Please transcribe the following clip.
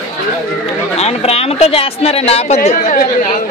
ఆయన ప్రేమతో చేస్తున్నారండి, ఆపద్దు.